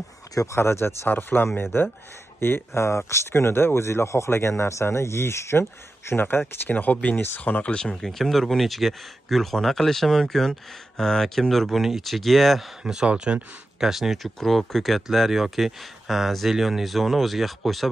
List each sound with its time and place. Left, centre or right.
0.3 s speech: left
0.6 s a man's voice: left
6.7 s speech: left
7.7 s speech: centre
12.8 s speech: centre
13.7 s speech: centre